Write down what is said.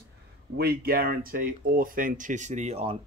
We guarantee authenticity on